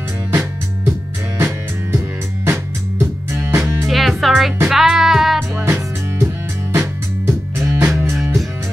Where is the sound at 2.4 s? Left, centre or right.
Right.